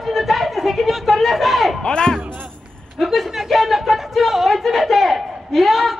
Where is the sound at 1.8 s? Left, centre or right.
Centre.